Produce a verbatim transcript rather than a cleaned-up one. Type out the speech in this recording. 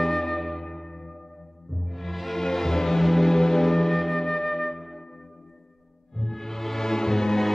(no speech)